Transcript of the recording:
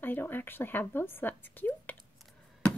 I don't actually have those, so that's cute.